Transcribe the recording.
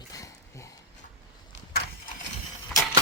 예.